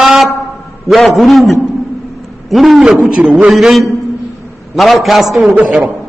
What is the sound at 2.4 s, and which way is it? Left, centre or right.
Hoot, centre.